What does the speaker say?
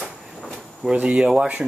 where the washer